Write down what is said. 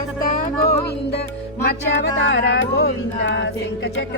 Govinda Matsyavatara Govinda శంఖచక్ర.